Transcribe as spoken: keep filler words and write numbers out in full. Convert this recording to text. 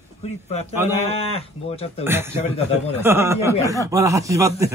フリップあったらな、もうちょっとうまく喋れたと思うの。最悪や。まだ始まって。